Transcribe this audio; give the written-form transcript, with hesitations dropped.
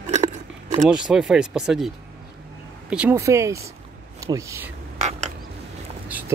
Ты можешь свой face посадить. Почему face? Ой. Что?